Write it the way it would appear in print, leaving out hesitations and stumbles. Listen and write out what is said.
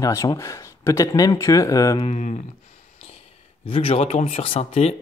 Peut-être même que, vu que je retourne sur synthé,